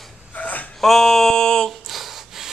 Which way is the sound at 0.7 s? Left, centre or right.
Centre.